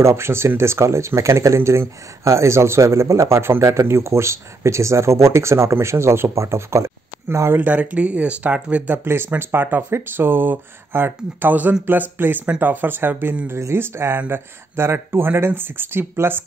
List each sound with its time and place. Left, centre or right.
0.0 s speech: right
7.6 s speech: right
13.5 s speech: right